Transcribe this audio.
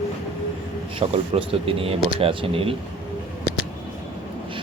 সকল প্রস্তুতি নিয়ে বসে আছে নীল।